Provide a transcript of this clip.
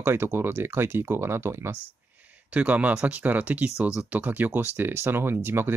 かいところで書いていこうかなと思います。というか、まあ、さっきからテキストをずっと書き起こして、下の方に字幕で。